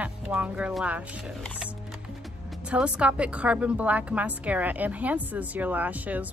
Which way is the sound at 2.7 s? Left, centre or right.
Centre.